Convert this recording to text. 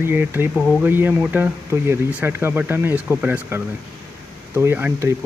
ये ट्रिप हो गई है मोटर, तो ये रीसेट का बटन है, इसको प्रेस कर दें तो ये अनट्रिप।